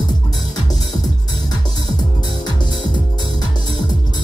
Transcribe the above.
(no speech)